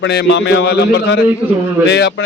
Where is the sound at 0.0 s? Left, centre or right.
Left.